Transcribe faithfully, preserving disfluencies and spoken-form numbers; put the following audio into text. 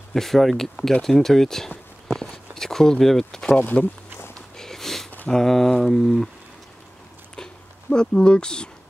If you are get into it, it could be a bit problem. Um, but looks.